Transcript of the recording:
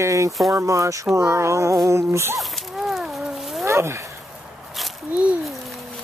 For mushrooms.